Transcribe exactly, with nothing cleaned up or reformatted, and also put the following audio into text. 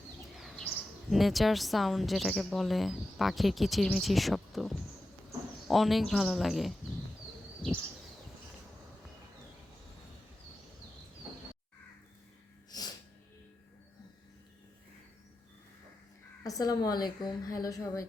Nature sound যেটাকে বলে, পাখির কিচিরমিচির শব্দ, অনেক ভালো লাগে। আসসালামু আলাইকুম, হ্যালো সবাই।